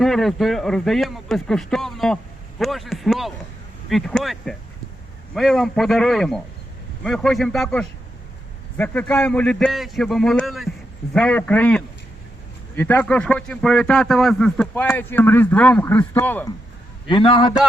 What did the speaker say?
Роздаємо безкоштовно Боже Слово. Підходьте, ми вам подаруємо. Ми хочемо також, закликаємо людей, щоб молились за Україну. І також хочемо привітати вас з наступаючим Різдвом Христовим. І нагадати,